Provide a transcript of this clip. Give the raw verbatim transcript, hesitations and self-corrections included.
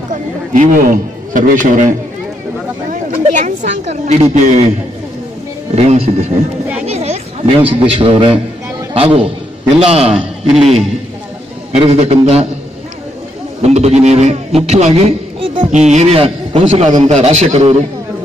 EO Sarvesh ಅವರೇ, T D P Revana Siddeshwara Revana Siddeshwara ಅವರೇ ಹಾಗೂ ಎಲ್ಲ ಇಲ್ಲಿ ನೆರೆದಿರ್ತಕ್ಕಂಥ ಒಂದು ಬಗೆನೇರೆ, ಮುಖ್ಯವಾಗಿ ಈ ಏರಿಯಾ ಕೌನ್ಸಿಲ್ ಆದಂಥ ರಾಜಶೇಖರ್ ಅವರು.